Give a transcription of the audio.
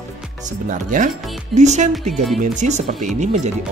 Sebenarnya, desain tiga dimensi seperti ini menjadi